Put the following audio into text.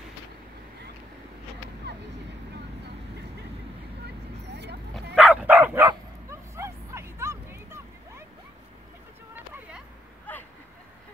No przestań, i do mnie, tak? Ja cię uratuję.